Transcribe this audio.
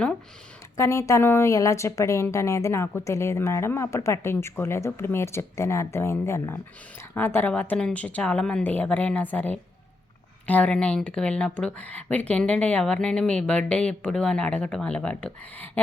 కానీ తను ఎలా చెప్పాడు ఏంటనేది నాకు తెలియదు మేడం, అప్పుడు పట్టించుకోలేదు, ఇప్పుడు మీరు చెప్తేనే అర్థమైంది అన్నాను. ఆ తర్వాత నుంచి చాలామంది ఎవరైనా సరే ఎవరైనా ఇంటికి వెళ్ళినప్పుడు వీడికి ఏంటంటే ఎవరినైనా మీ బర్త్డే ఎప్పుడు అని అడగటం అలవాటు.